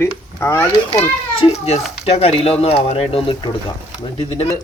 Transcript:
ആദ്യം കുറച്ച് ജസ്റ്റ് ആ കരിയിലൊന്ന് ആവാനായിട്ട് ഒന്ന് ഇട്ട് കൊടുക്കാം. എന്നിട്ട് ഇതിന്റെ.